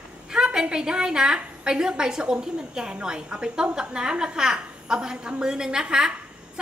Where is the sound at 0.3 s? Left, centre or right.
Centre.